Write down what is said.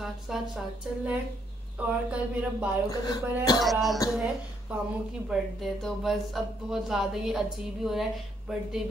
7-7-7 चल रहा है और कल मेरा बायो का पेपर है और आज जो है मामू की बर्थडे। तो बस अब बहुत ज़्यादा ही अजीब ही हो रहा है, बर्थडे।